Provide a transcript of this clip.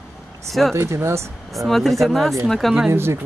Смотрите нас. Смотрите нас на канале. Геленджик.